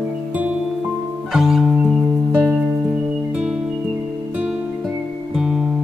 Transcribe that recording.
(no speech)